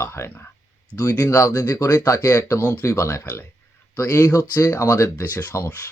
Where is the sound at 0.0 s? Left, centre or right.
Left.